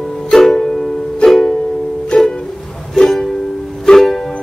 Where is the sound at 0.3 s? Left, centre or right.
Centre.